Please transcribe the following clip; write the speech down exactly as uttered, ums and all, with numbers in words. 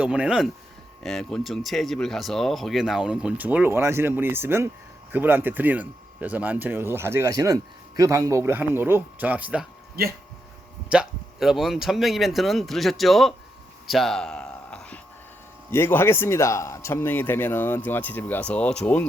이번에는 예, 곤충 채집을 가서 거기에 나오는 곤충을 원하시는 분이 있으면 그분한테 드리는, 그래서 만천에 오셔서 가져가시는 그 방법으로 하는 거로 정합시다. 예. 자, 여러분 천명 이벤트는 들으셨죠? 자, 예고하겠습니다. 천명이 되면은 등화채집을 가서 좋은